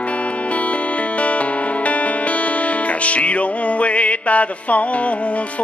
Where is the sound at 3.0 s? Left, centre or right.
Left.